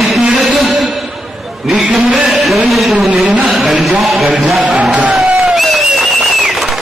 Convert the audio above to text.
இடத்தும் நீக்கமிட நிறைந்திருக்கிறது எதுனா கஞ்சா, கஞ்சா, கஞ்சா.